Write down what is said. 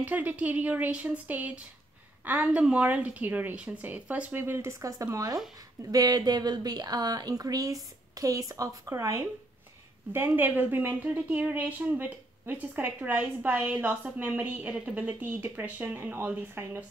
Mental deterioration stage and the moral deterioration stage. First, we will discuss the moral, where there will be an increased case of crime. Then there will be mental deterioration, which is characterized by loss of memory, irritability, depression, and all these kind of.